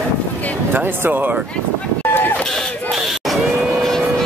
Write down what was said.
Dinosaur.